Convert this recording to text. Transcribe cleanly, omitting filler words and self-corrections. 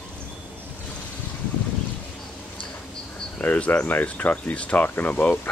There's that nice truck he's talking about.